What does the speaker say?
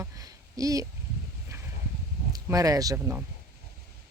І мереживно.